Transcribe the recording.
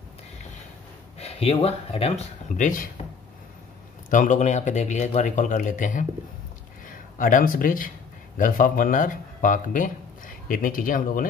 ये हुआ Adams bridge. तो हम लोगों ने यहाँ पे देख लिया, एक बार रिकॉल कर लेते हैं। Adams bridge, gulf of Mannar, Palk Bay, इतनी चीज़ें हम लोगों ने।